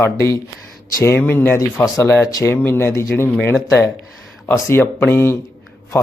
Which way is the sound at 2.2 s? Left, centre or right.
Left.